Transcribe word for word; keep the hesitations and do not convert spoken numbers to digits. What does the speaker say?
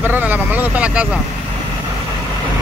Perrona, la mamalona está en la casa.